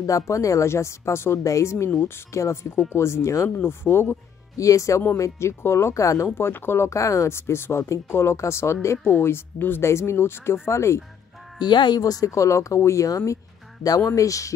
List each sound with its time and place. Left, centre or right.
0.3 s speech: left
4.6 s speech: left
6.2 s speech: left
11.6 s speech: left
12.0 s speech: left